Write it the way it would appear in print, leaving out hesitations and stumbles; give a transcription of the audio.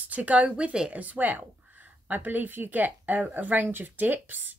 To go with it as well, I believe you get a range of dips.